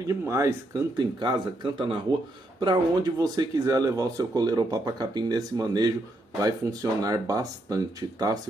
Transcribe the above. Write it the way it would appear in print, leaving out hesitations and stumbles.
Demais, canta em casa, canta na rua, para onde você quiser levar o seu coleiro papa-capim nesse manejo, vai funcionar bastante, tá? Se